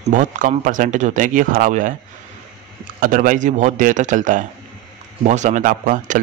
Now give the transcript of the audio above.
बहुत कम परसेंटेज होते हैं कि ये ख़राब हो जाए, अदरवाइज़ ये बहुत देर तक चलता है, बहुत समय तक आपका चल।